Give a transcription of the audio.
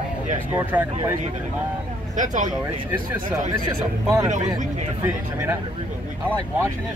The score tracker plays with your mind. That's all. So it's just a fun event to fish. I mean, I like watching it.